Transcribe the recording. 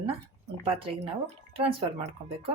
ಒಂದು ಪಾತ್ರೆಗೆ ನಾವು ಟ್ರಾನ್ಸ್ಫರ್ ಮಾಡ್ಕೊಬೇಕು.